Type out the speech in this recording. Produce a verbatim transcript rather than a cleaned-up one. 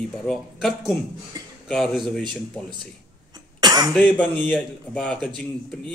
Baro kat kum ka reservation policy. Andai bang iya ba ka jing pen.